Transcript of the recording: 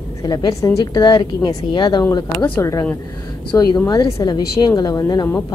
சில பேர் செஞ்சுக்கிட்டு தான் இருக்கீங்க, செய்யாதவங்களுக்காக சொல்கிறேங்க. ஸோ இது மாதிரி சில விஷயங்களை வந்து நம்ம